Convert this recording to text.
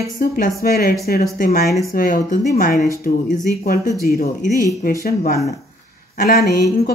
X plus y right side వస్తే minus y అవుతుంది, -2 is equal to 0. ఇది equation 1. అలానే ఇంకొక